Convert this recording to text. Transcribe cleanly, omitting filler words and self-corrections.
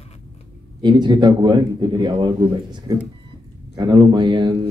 Ini cerita gue gitu dari awal gue baca skrip, karena lumayan.